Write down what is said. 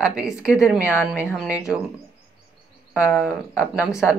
अब इसके दरमियान में हमने जो अपना मसाला।